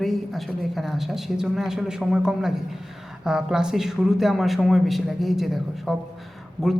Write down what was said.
আসলে এখানে আসা, সেজন্য আসলে সময় কম লাগে। ক্লাসের শুরুতে আমার সময় বেশি লাগে। এই যে দেখো সব গুরুত্ব।